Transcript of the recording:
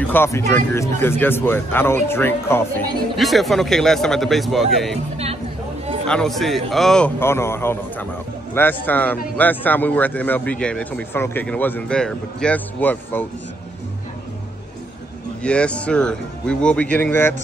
You coffee drinkers, because guess what? I don't drink coffee. You said funnel cake last time at the baseball game. I don't see it. Oh, hold on, hold on, time out. Last time we were at the MLB game, they told me funnel cake and it wasn't there. But guess what, folks? Yes, sir. We will be getting that.